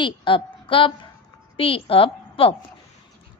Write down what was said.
Up cup, P up pup.